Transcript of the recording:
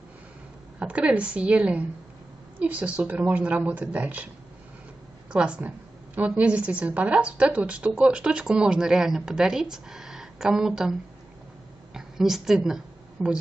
Открыли, съели, и все супер, можно работать дальше. Классно. Вот мне действительно понравилось. Вот эту вот штучку можно реально подарить кому-то. Не стыдно будет.